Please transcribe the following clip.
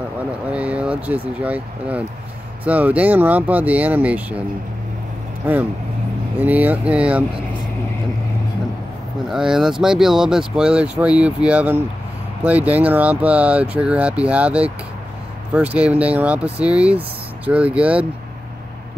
Let's just enjoy. So, Danganronpa, the animation. And this might be a little bit spoilers for you if you haven't played Danganronpa Trigger Happy Havoc, first game in Danganronpa series. It's really good.